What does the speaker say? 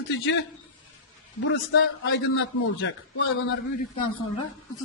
Isıtıcı, burası da aydınlatma olacak. Bu hayvanlar büyüdükten sonra.